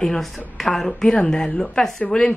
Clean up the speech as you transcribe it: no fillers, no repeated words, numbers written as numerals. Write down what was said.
Il nostro caro Pirandello. Spesso e volentieri.